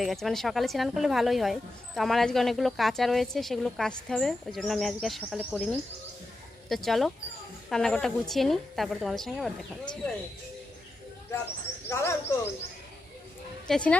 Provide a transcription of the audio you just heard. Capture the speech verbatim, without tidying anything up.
গেছে, মানে সকালে স্নান করলে ভালোই হয়। তো আমার আজকে অনেকগুলো কাঁচা রয়েছে, সেগুলো কাচতে হবে, ওই জন্য আমি আজকে আর সকালে করিনি। তো চলো রান্নাঘরটা গুছিয়ে নিই, তারপর তোমাদের সঙ্গে আবার দেখা হচ্ছে। না।